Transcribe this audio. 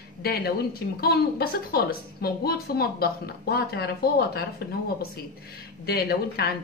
ده لو انت مكون بسيط خالص موجود في مطبخنا وهتعرفوه وهتعرفوا ان هو بسيط. ده لو انت عندك.